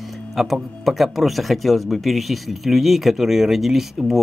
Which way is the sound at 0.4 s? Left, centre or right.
Centre.